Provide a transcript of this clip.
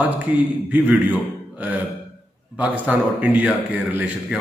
आज की भी वीडियो पाकिस्तान और इंडिया के रिलेशन के।